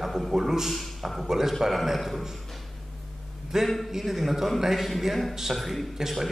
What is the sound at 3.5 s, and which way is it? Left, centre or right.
A man's voice, centre.